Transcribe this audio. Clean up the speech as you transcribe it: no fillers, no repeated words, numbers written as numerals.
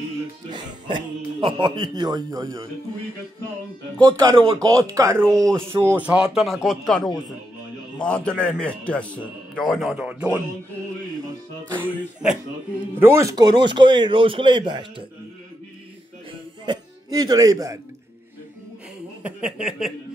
Oi, oi, oi, oi. Kotkaruusu, saatana kotkaruusu. Maantelee miettiä se. No, no, no, no. Ruisku, ruisku, ei, ruisku leipäästä. Hiito leipään.